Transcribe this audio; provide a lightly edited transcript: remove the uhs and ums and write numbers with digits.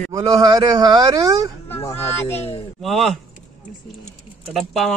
बोलो हर हर महादेव। मामा कटप्पा।